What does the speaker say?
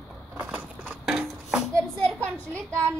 Dere ser kanskje litt, det er.